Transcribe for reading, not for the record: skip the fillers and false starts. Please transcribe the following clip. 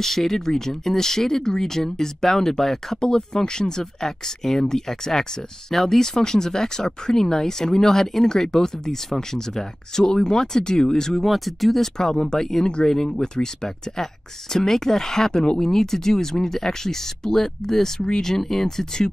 Shaded region, and the shaded region is bounded by a couple of functions of x and the x-axis. Now these functions of x are pretty nice, and we know how to integrate both of these functions of x. So what we want to do is we want to do this problem by integrating with respect to x. To make that happen, what we need to do is we need to actually split this region into two